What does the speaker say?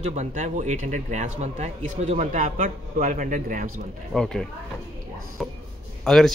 जो बनता है वो 800 ग्राम्स बनता है, इसमें जो बनता है आपका 1200 ग्राम्स बनता है। ओके। अगर।